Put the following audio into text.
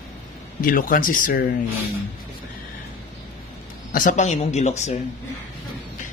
Gilukan si sir. Asa pang imong gilok, sir?